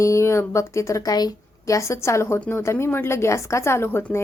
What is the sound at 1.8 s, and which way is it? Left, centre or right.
A woman's voice, left.